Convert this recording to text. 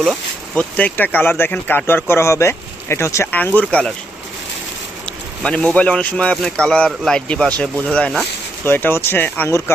প্রত্যেকটা কালার দেখেন কাটওয়ার্ক করা হবে। এটা হচ্ছে আঙ্গুর কালার, মানে মোবাইলে অনেক সময় আপনার colour light deep আসে, বোঝা যায় না। তো এটা হচ্ছে আঙ্গুর।